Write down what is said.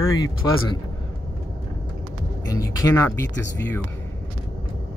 Very pleasant, and you cannot beat this view.